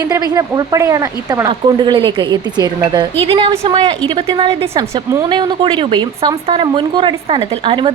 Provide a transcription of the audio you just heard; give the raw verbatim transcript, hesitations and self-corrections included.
കേന്ദ്രവിഹിതം ഉൾപ്പെടെയാണ് ഇത്തവണ അക്കൗണ്ടുകളിലേക്ക് എത്തിച്ചേരുന്നത്. ഇതിനാവശ്യമായ ഇരുപത്തിനാല് ദശാംശം മൂന്ന് ഒന്ന് കോടി രൂപയും സംസ്ഥാനം മുൻകൂർ അടിസ്ഥാനത്തിൽ അനുവദിച്ചു.